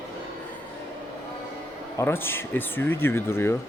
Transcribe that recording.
Araç SUV gibi duruyor.